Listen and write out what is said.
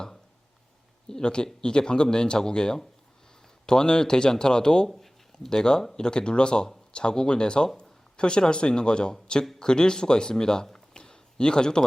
이렇게 이게 방금 낸 자국이에요. 도안을 대지 않더라도 내가 이렇게 눌러서 자국을 내서 표시를 할 수 있는 거죠. 즉 그릴 수가 있습니다. 이 가죽도.